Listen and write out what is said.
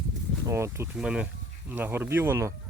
О, тут в мене на горбі воно.